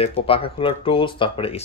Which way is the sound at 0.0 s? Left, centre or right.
Left.